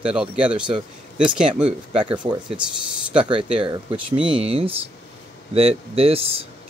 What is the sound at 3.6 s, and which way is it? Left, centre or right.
Speech, right.